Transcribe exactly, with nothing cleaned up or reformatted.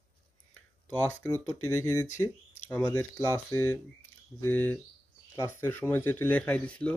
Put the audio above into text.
তো আজকের উত্তরটি দেখিয়ে দিচ্ছি। আমাদের ক্লাসে যে ক্লাসের সময় যেটি লেখাই দিছিল।